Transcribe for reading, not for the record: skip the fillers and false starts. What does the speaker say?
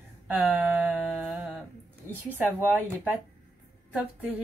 Il suit sa voie, il n'est pas top terrible.